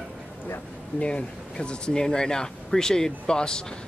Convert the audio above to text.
Yeah, noon, because it's noon right now. Appreciate you, boss.